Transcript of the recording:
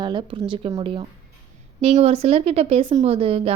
புரிஞ்சிக்க முடியும். நீங்கள் ஒரு சிலர்கிட்ட பேசும்போது.